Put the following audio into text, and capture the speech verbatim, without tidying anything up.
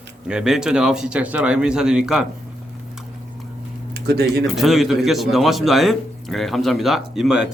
네, 매일 저녁 아홉 시 시작해서 라이브 인사드리니까 그 대신에 저녁에 또 뵙겠습니다. 고맙습니다. 예, 감사합니다. 입맛.